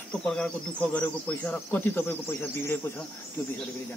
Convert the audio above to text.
कस्तो प्रकारको दुःख गरेको पैसा र कति तपाईँको पैसा बिग्रेको छ त्यो विषय अलिकति।